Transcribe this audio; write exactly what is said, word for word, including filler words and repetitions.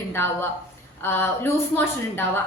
ഉണ്ടാവുക, loose motion ഉണ്ടാവുക.